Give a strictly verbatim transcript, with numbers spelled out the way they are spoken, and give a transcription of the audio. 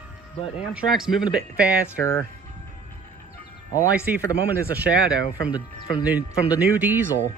But Amtrak's moving a bit faster. All I see for the moment is a shadow from the from the from the new diesel.